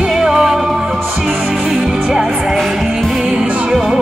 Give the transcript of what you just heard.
失去才知理想。